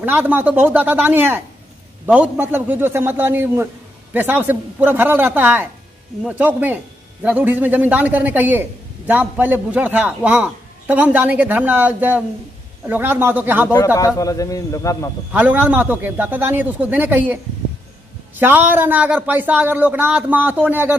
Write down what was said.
लोकनाथ महतो बहुत दाता दानी है, बहुत मतलब जो से मतलब नहीं पेशाब से पूरा भरल रहता है चौक में, जरा उठ इसमें जमीन दान करने कहिए जहाँ पहले बुचड़ था वहाँ, तब हम जानेंगे धर्मनाथ लोकनाथ महतो के यहाँ बहुत दाता वाला जमीन लोकनाथ महतो। हाँ, लोकनाथ महतो के दाता दानी है तो उसको देने कहिए। 4 आना अगर पैसा अगर लोकनाथ महतो ने अगर।